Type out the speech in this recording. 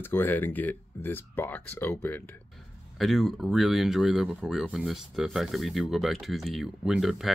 Let's go ahead and get this box opened. I do really enjoy, though, before we open this, the fact that we do go back to the windowed